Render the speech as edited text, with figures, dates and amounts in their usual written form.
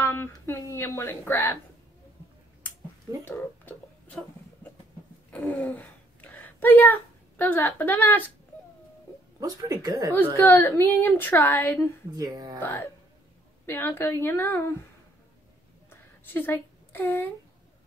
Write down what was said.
Me and wouldn't grab. Yeah. So, but yeah, that was that. But that mask was pretty good. It was good. Me and him tried. Yeah. But Bianca, you know, she's like, eh.